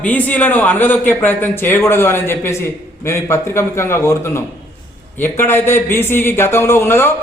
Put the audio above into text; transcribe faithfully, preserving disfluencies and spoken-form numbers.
బీసీలను అనగదొక్కే ప్రయత్నం చేయకూడదు అని చెప్పేసి మేము ఈ పత్రికాముఖంగా కోరుతున్నాం. ఎక్కడైతే బీసీకి గతంలో ఉన్నదో.